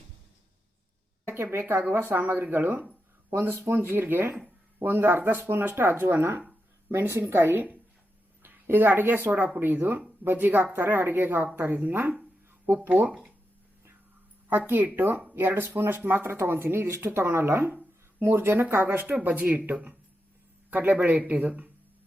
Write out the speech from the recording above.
ಅದಕ್ಕೆ ಬೇಕಾಗುವ ಸಾಮಗ್ರಿಗಳು: 1 ಸ್ಪೂನ್ ಜೀರಿಗೆ, ಒಂದು ಅರ್ಧ ಸ್ಪೂನಷ್ಟು ಅಜ್ವಾನ, ಮೆಣಸಿನ್ಕಾಯಿ. ಇದು ಅಡುಗೆ ಸೋಡಾ ಪುಡಿ. ಇದು ಬಜ್ಜಿಗೆ ಹಾಕ್ತಾರೆ, ಅಡುಗೆಗೆ ಹಾಕ್ತಾರೆ ಇದನ್ನು. ಉಪ್ಪು, ಅಕ್ಕಿ ಹಿಟ್ಟು 2 ಸ್ಪೂನಷ್ಟು ಮಾತ್ರ ತೊಗೊತೀನಿ, ಇದಿಷ್ಟು ತೊಗೊಳಲ್ಲ. 3 ಜನಕ್ಕಾಗೋಷ್ಟು ಬಜ್ಜಿ ಹಿಟ್ಟು, ಕಡಲೆಬೇಳೆ ಹಿಟ್ಟಿದು.